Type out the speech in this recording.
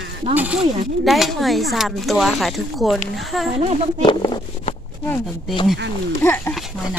น้องคุยนะ ได้หอยสามตัวค่ะทุกคน หอยหน้าต้องเต็ม ตึง หอย